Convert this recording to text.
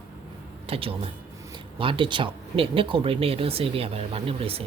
ထက်ကျော်မယ်516နှစ်နှစ်ခွန် break နှစ်ရက်အတွင်းဆင်းပေးရပါတယ်။နှစ် break ဆင်း။